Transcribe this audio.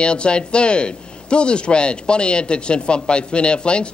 Outside third. Through the stretch, Bunny Antics in front by 3.5 lengths.